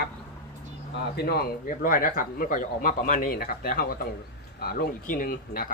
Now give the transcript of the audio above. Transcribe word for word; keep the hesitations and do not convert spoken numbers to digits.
อ่าพี่น้องเรียบร้อยนะครับ มันก็จะออกมาประมาณนี้นะครับ แต่เราก็ต้องอ่าลงอีกที่หนึ่งนะครับ